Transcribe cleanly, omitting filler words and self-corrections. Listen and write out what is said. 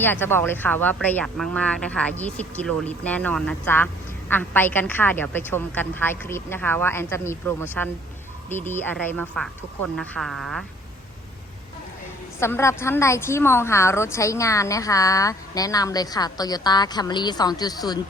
อยากจะบอกเลยค่ะว่าประหยัดมากๆนะคะ 20 กิโลลิตรแน่นอนนะจ๊ะ อ่ะ ไปกันค่ะ เดี๋ยวไปชมกันท้ายคลิปนะคะ ว่าแอนจะมีโปรโมชั่นดีๆ อะไรมาฝากทุกคนนะคะ สำหรับท่านใดที่มองหารถใช้งานนะคะ แนะนำเลยค่ะ Toyota Camry 2.0